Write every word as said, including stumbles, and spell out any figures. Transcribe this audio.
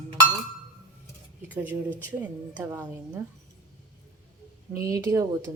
మళ్ళీ ఇక్కడ చూడొచ్చు ఎంత బాగైందో, నీట్గా పోతుంది.